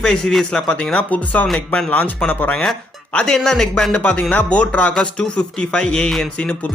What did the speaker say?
5 சீரீஸில் பார்த்தீங்கன்னா புதுசாக neck band launch பண்ண போகிறாங்க. அது என்ன நெக் பேண்டு பார்த்தீங்கன்னா போட் ராக்கர்ஸ் 255 ANCன்னு.